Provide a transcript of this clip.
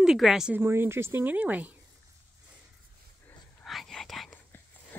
The grass is more interesting anyway.